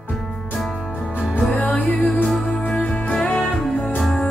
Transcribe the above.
Will you remember?